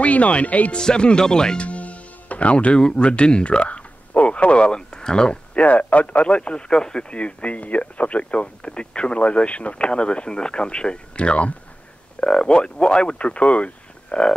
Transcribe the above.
398788. I'll do Radindra. Oh, hello, Alan. Hello. Yeah, I'd like to discuss with you the subject of the decriminalisation of cannabis in this country. Go on. What I would propose,